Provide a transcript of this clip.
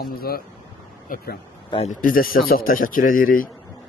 Hamınıza öpürəm. Bəli, biz də sizə çox təşəkkür edirik.